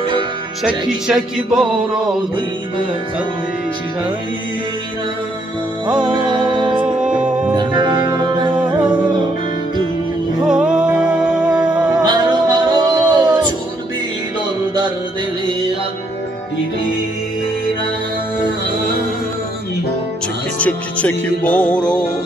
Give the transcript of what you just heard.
چکی چکی باران. چکی چکی چکی باران.